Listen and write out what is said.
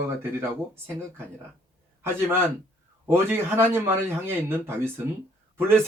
되리라고 생각하니라. 하지만 오직 하나님만을 향해 있는 다윗은 블레셋